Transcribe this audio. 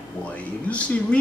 Boy, if you see me.